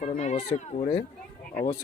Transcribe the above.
করোনি অবশ্যই করে অবশ্যই।